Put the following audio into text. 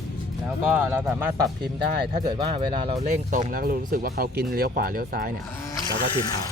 แล้วก็เราสามารถปรับ trim ได้ ถ้าเกิดว่าเวลาเราเร่งตรงแล้วเรารู้สึกว่าเขากินเลี้ยวขวาเลี้ยวซ้ายเนี่ย เราก็ trim เอา